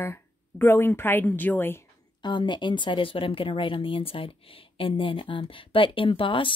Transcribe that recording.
Growing pride and joy on the inside is what I'm going to write on the inside. And then, but embossed.